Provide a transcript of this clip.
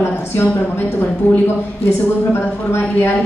La canción, con el momento, con el público, y de seguro es una plataforma ideal.